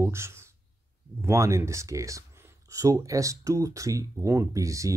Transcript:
1 in this case. So S23 won't be 0.